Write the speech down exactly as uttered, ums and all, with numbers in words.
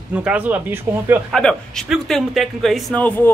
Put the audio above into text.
No caso, a BIOS corrompeu. Abel, explica o termo técnico aí, senão eu vou...